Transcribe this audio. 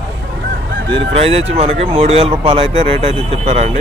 దీని ప్రైస్ వచ్చి మనకి 3000 రూపాయలు అయితే రేట్ అయితే చెప్పారండి.